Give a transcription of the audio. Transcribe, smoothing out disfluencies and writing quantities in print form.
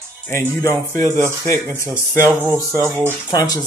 And you don't feel the effect until several, several crunches.